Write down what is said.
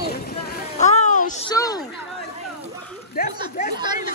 Oh, shoot. That's the best thing.